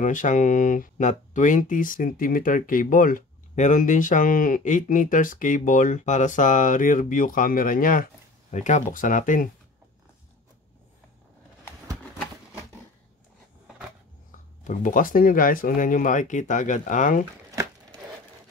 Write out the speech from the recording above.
Meron siyang na 20 cm cable. Meron din siyang 8 meters cable para sa rear view camera niya. Teka, buksan natin. Pagbukas ninyo guys, una nyo makikita agad ang